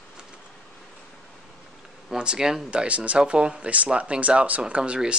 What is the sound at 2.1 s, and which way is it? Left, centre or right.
Speech, centre.